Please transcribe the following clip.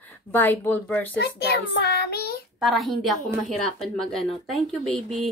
Bible verses, guys. Mommy. Para hindi ako mahirapan mag-ano. Thank you, baby.